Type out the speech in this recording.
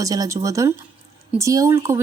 উপজেলা যুবদল, জিয়াউল কবির।